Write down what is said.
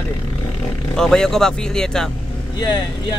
Oh, but you go back for it later. Yeah.